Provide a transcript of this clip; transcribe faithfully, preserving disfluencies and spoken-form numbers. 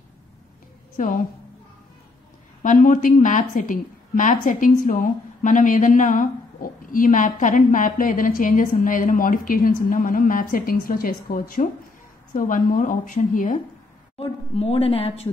So one more thing, map setting. Map సెట్టింగ్స్లో మనం ఏదన్నా ఈ మ్యాప్ కరెంట్ మ్యాప్లో ఏదైనా చేంజెస్ ఉన్నా, ఏదైనా మోడిఫికేషన్స్ ఉన్నా మనం మ్యాప్ సెట్టింగ్స్లో చేసుకోవచ్చు. So one more option here, mode mode అనే యాప్.